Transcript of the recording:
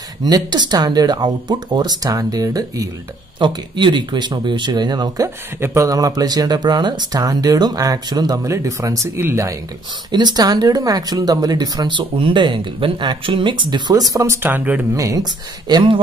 Net standard output or standard yield. Okay, ഈ ഒരു equation ഉപയോഗിച്ച് കഴിഞ്ഞാൽ നമുക്ക് എപ്പോൾ നമ്മൾ അപ്ലൈ ചെയ്യേണ്ട എപ്പോഴാണ്? സ്റ്റാൻഡേർഡും ആക്ച്വലും തമ്മിൽ ഡിഫറൻസ് ഇല്ല എങ്കിൽ. ഇനി സ്റ്റാൻഡേർഡും ആക്ച്വലും തമ്മിൽ ഡിഫറൻസ് ഉണ്ട് എങ്കിൽ, when actual mix differs from standard mix, M.